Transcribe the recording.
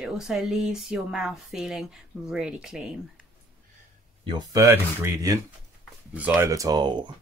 It also leaves your mouth feeling really clean. Your third ingredient, xylitol.